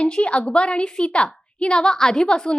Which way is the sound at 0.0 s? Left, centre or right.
Left.